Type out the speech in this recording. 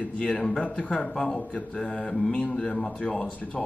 Ger en bättre skärpa och ett mindre materialslitage.